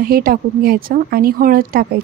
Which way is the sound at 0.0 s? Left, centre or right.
Right.